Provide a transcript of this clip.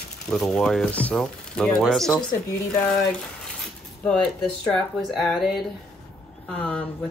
Little YSL. Another YSL. This is just a beauty bag, but the strap was added with